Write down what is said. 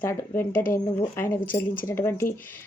వెంటనే నువ్వు ఆయనకు చెల్లించినటువంటి.